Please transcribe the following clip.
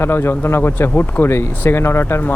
মাথাটাও যন্ত্রণা করছে হুট করেই। সেকেন্ড অর্ডারটার।